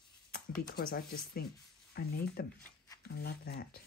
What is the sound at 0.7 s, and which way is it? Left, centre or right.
Speech, left.